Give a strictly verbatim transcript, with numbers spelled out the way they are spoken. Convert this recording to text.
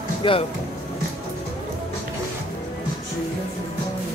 Go.